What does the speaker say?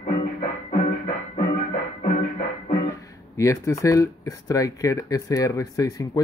Y este es el Striker SR650.